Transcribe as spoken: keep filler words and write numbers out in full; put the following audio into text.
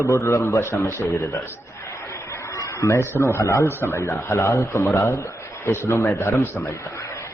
برم و شمشیر دست۔ میں اس نوں حلال سمجھدا، حلال توں مراد اس نوں میں دھرم سمجھدا۔